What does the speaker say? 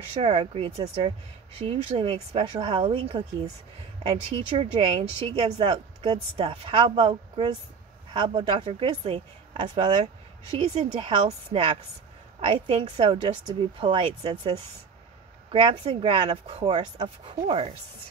Sure, agreed Sister. She usually makes special Halloween cookies. And Teacher Jane, she gives out good stuff. How about Dr. Grizzly? Asked Brother. She's into health snacks. I think so, just to be polite, said Sis. Gramps and Gran, of course, of course.